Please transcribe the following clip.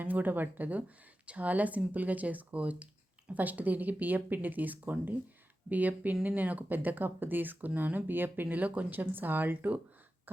కూడా పట్టదు, చాలా సింపుల్గా చేసుకోవచ్చు. ఫస్ట్ దీనికి బియ్యం పిండి తీసుకోండి. బియ్యం పిండి నేను ఒక పెద్ద కప్పు తీసుకున్నాను. బియ్యం పిండిలో కొంచెం సాల్టు,